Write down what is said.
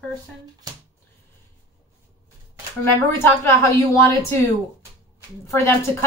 Person. Remember we talked about how you wanted for them to cut